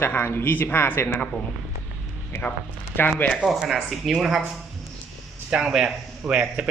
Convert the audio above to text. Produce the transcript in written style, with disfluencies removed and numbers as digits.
จะห่างอยู่ 25 เซนนะครับผม นี่ครับจานแหวกก็ขนาด 10 นิ้วนะครับ จานแหวกจะเป็น